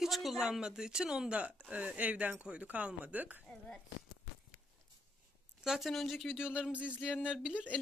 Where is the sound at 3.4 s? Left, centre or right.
Centre.